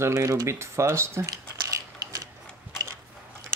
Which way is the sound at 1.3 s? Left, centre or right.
Right.